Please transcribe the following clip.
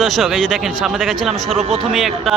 দর্শক, এই যে দেখেন সামনে দেখাচ্ছিলাম সর্বপ্রথমেই একটা।